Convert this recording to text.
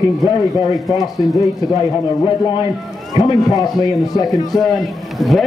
Very, very fast indeed today on a red line, coming past me in the second turn.